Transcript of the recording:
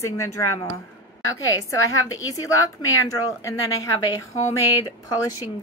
Using the Dremel. Okay, so I have the EasyLock mandrel, and then I have a homemade polishing